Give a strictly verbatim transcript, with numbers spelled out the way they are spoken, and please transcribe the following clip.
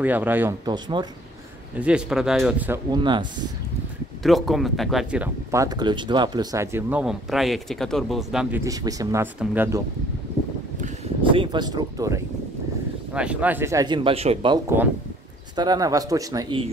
Я в район Тосмур. Здесь продается у нас трехкомнатная квартира под ключ два плюс один в новом проекте, который был сдан в две тысячи восемнадцатом году. С инфраструктурой. Значит, у нас здесь один большой балкон. Сторона восточная и